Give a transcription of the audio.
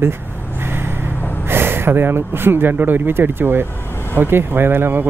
അതാണ് രണ്ടുകൂടെ ഒരുമിച്ച് അടിച്ചു പോയത്. ഓക്കെ, ഏതായാലും നമ്മൾ.